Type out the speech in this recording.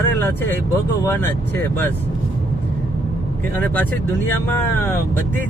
કરેલા છે એ ભોગવવાના જ છે બસ. અને પાછી દુનિયામાં બધી.